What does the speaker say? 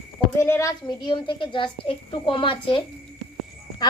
ওভেনের আঁচ মিডিয়াম থেকে জাস্ট একটু কম আছে।